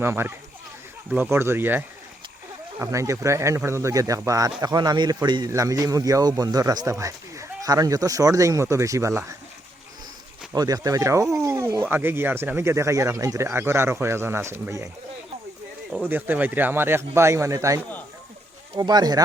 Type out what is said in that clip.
আমার ব্লগর জরিয়ায়। আপনাইন্তে পুরা এন্ড পর্যন্ত গিয়া দেখবা। আর এখন আমি পড়ি লামি যাইমু গিয়া অউ বন্দর রাস্তা বায়, কারণ যত শর্ট যাইমু অত বেশি বালা। ও দেখতে পাইতরা, ও আগে গিয়া আছইন, আমি গিয়া দেখাইয়ার আপনাইন্তরে, আগর আরো কয়জন আছইন ভাইয়াইন। ও দেখতে পাইতরা, আমার এক ভাই মানে তাইন ওভার হেরান।